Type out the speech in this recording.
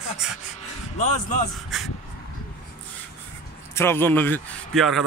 Laz Laz. Trabzonlu bir arkadaş.